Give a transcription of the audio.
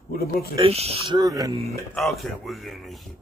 With a bunch of sugar. Okay, we're gonna make it.